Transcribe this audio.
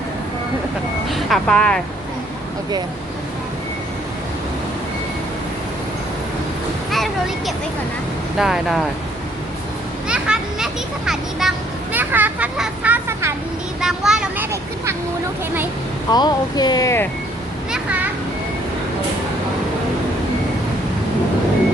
อ่ะไป โอเค แม่เรารีบเก็บไว้ก่อนนะ ได้ได้ แม่ครับแม่ที่สถานีบางแม่ครับถ้าสถานีบางว่าแล้วแม่ไปขึ้นทางนู้นโอเคไหม อ๋อ โอเค แม่คะ